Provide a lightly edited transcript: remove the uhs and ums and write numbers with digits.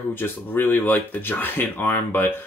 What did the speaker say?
Who just really liked the giant arm, but